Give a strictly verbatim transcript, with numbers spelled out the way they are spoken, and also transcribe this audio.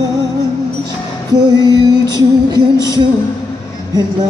Much for you to consume. And I